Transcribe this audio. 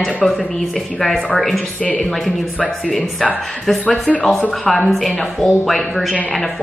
Both of these if you guys are interested in like a new sweatsuit and stuff. The sweatsuit also comes in a full white version and a full